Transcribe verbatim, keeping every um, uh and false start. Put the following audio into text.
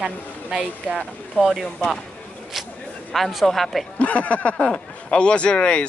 Can make a podium, but I'm so happy. How was your race?